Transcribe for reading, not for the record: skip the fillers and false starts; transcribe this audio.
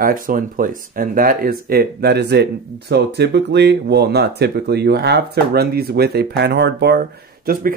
Axle in place, and that is it. That is it. So typically, well, not typically, you have to run these with a panhard bar just